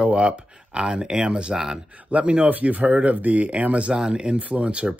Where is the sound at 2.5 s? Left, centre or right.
Right.